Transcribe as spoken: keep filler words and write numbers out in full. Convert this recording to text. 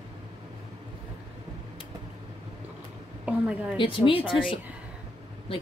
Oh my god, I'm so Yeah, to me it tastes sorry. like